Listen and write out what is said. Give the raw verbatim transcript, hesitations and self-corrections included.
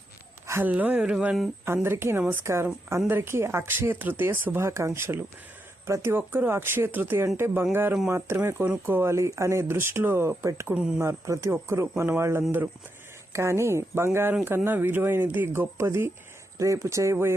Hello everyone, అందరికీ నమస్కారం. అందరికీ అక్షయ తృతీయ శుభాకాంక్షలు. ప్రతి ఒక్కరూ అక్షయ తృతీయ అంటే బంగారం మాత్రమే కొనుక్కోవాలి అనే దృష్టిలో పెట్టుకుంటున్నారు ప్రతి ఒక్కరూ, మన వాళ్ళందరూ. కానీ బంగారం కన్నా విలువైనది, గొప్పది రేపు చేయబోయే.